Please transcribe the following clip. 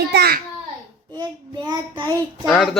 1, 2, 3, 4.